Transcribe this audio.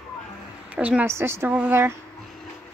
There's my sister over there.